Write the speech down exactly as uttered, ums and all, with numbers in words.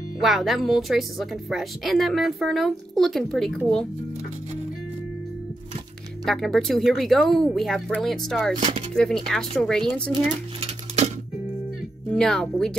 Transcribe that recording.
Wow, that Moltres is looking fresh. And that Monferno, looking pretty cool. Pack number two, here we go. We have Brilliant Stars. Do we have any Astral Radiance in here? No, but we do.